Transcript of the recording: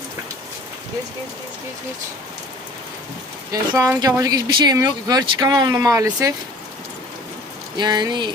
Geç geç geç geç geç. Yani şu an yapacak hiçbir şeyim yok. Yukarı çıkamam da maalesef. Yani.